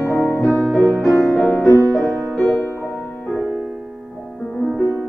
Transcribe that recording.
(no speech)